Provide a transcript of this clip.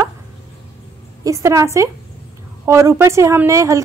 इस तरह से। और ऊपर से हमने हल्की।